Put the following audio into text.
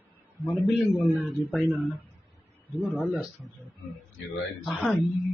మన బిల్డింగ్ వల్ల అది పైన ఇదిగో రాళ్ళు వేస్తారు. ఈ రాయి. ఆహా, ఈ.